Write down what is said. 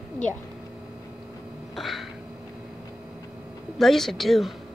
Yeah. No, yes, I do.